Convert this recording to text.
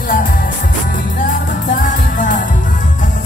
Esok sinar mentari pagi.